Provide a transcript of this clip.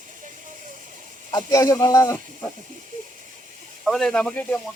അത്യാവശ്യം കൊള്ളാം. അപ്പൊ ദേ നമുക്ക് കിട്ടിയ.